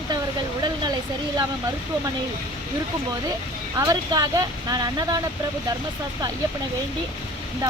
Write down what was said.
அவர்கள் உடல்நிலை சரியில்லாமல் மருத்துவமனையில் இருக்கும்போது அவருக்காக நான் அன்னதான பிரபு தர்மசாஸ்தா ஐயப்பனை வேண்டி இந்த